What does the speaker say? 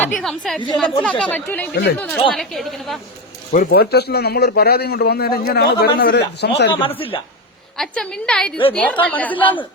ആദ്യം സംസാരിച്ചു മനസ്സിലാക്കാൻ പറ്റൂലെങ്കിൽ പിന്നെ എന്തോന്നാണ് തലയ്ക്ക് അടിക്കണത്? വാ. ഒരു പോലീസ് സ്റ്റേഷനിൽ നമ്മളൊരു പരാതിയും കൊണ്ട് വന്നു കഴിഞ്ഞാൽ ഇങ്ങനെയാണ് വരുന്നവരെ സംസാരിക്കുന്നത്. മനസ്സില്ല. അച്ഛൻ മിണ്ടായി. നോക്കാൻ മനസ്സില്ലാന്ന്.